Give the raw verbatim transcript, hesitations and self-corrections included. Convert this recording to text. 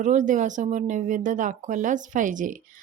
रोज देवासमोर नैवेद्य दाखवलाच पाहिजे.